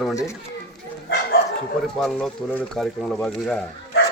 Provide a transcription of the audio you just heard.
అండి. సుపరిపాలనలో తొలి కార్యక్రమంలో భాగంగా.